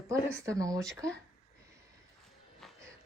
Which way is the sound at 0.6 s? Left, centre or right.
Centre.